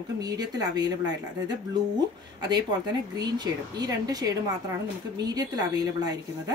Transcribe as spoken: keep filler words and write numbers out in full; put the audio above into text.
നമുക്ക് മീഡിയത്തിൽ അവൈലബിൾ ആയിട്ടുള്ള, അതായത് ബ്ലൂവും അതേപോലെ തന്നെ ഗ്രീൻ ഷെയ്ഡും, ഈ രണ്ട് ഷെയ്ഡ് മാത്രമാണ് നമുക്ക് മീഡിയത്തിൽ അവൈലബിൾ ആയിരിക്കുന്നത്.